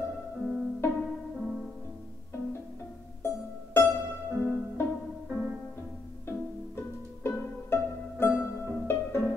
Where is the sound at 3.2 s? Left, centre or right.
Left.